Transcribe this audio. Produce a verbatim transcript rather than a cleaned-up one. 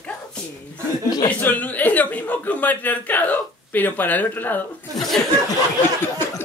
¿Qué es? Eso es lo mismo que un matriarcado, pero para el otro lado.